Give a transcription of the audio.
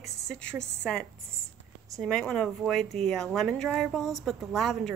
Citrus scents. So you might want to avoid the lemon dryer balls, but the lavender